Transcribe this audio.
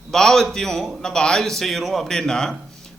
பாவத்தையும் நம்ம ஆய்வு செய்கிறோம் அப்படின்னா,